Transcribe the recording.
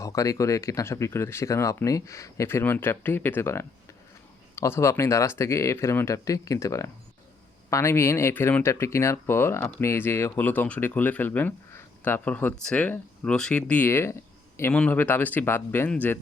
হকারি করে কীটনাশক বিক্রি করে, সেখানেও আপনি এই ফেরোমন ট্র্যাপটি পেতে পারেন, অথবা আপনি দারাজ থেকে এই ফেরোমন ট্র্যাপটি কিনতে পারেন। পানিবিহীন এই ফেরোমন ট্র্যাপটি কেনার পর আপনি এই যে হলুদ অংশটি খুলে ফেলবেন। তারপর হচ্ছে রশি দিয়ে এমনভাবে তাবিজটি বাঁধবেন যে।